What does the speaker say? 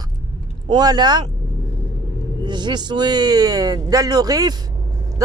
Voilà, je suis dans le Rif.